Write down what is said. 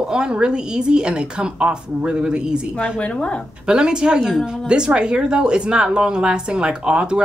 On really easy and they come off really, really easy. Like, wait a while. But let me tell you, this right here though, it's not long lasting like all throughout.